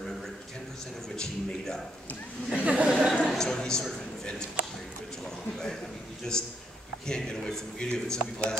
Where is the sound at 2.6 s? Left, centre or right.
Right.